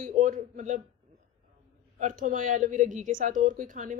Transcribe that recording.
और मतलब अर्थोमा या एलोवेरा घी के साथ और कोई खाने।